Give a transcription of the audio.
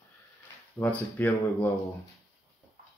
21 главу.